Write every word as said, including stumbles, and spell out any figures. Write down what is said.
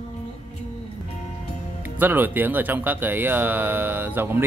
Rất là nổi tiếng ở trong các cái uh, dòng âm ly.